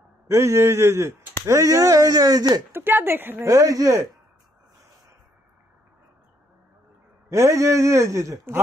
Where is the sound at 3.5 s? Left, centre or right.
Right.